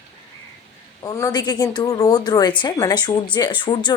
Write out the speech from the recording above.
অন্যদিকে কিন্তু রোদ রয়েছে, মানে সূর্য।